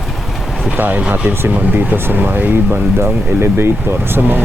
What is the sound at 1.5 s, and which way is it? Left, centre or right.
A man's voice, right.